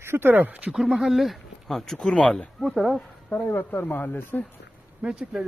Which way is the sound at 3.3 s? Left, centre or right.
Left.